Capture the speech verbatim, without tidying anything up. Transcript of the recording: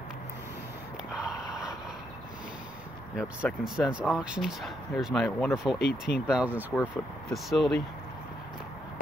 Yep, Second Sense Auctions. There's my wonderful eighteen thousand square foot facility.